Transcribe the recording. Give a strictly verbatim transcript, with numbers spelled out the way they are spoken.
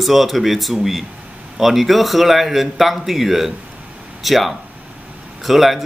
时候要特别注意哦，你跟荷兰人当地人讲荷兰。